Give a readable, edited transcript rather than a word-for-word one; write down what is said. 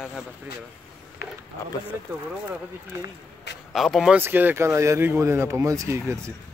هغه په منځ کې دی که نه، یریږي ولې نه، په منځ کې یې ګرځي.